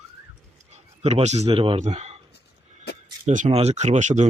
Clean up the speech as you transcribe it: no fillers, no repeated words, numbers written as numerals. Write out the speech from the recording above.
Kırbaç izleri vardı. Resmen ağacı kırbaçla.